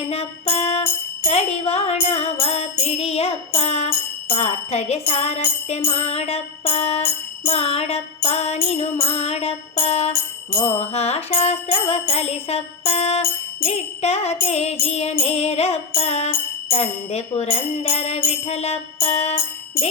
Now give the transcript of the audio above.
ನಪ್ಪ ಕಡಿವಾಣವ ಪಿಡಿಯಪ್ಪ, ಪಾರ್ಥಗೆ ಸಾರಥ್ಯ ಮಾಡಪ್ಪ, ಮಾಡಪ್ಪ ನೀನು ಮಾಡಪ್ಪ, ಮೋಹಶಾಸ್ತ್ರವ ಕಲಿಸಪ್ಪ, ದಿಟ್ಟ ತೇಜಿಯ ನೇರಪ್ಪ, ತಂದೆ ಪುರಂದರ ವಿಠಲಪ್ಪ.